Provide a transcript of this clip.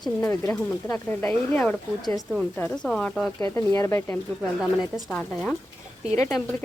చిన్న విగ్రహం ఉంటుంది. అక్కడ డైలీ ఆవిడ పూజ చేస్తూ ఉంటారు. సో ఆటోకి అయితే నియర్ బై టెంపుల్కి వెళ్దామని అయితే స్టార్ట్ అయ్యాం. తీరా టెంపుల్కి.